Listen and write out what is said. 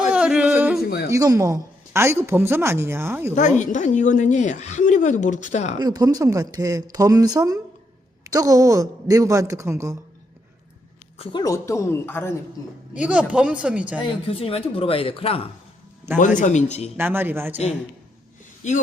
조심해요. 이건 뭐? 아, 이거 범섬 아니냐? 이거. 난 이거는 예, 아무리 봐도 모르구다. 이거 범섬 같아. 범섬? 저거 네모 반듯한 거. 그걸 어떤 알아내? 이거 범섬이잖아. 아니, 교수님한테 물어봐야 돼. 그라. 뭔 섬인지. 나 말이 맞아. 예. 이거.